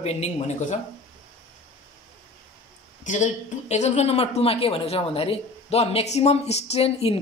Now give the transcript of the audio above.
Bending भनेको छ। त्यसै गरी एजम्पसन नम्बर 2 मा के भनेको छ भन्दाखेरि the maximum strain in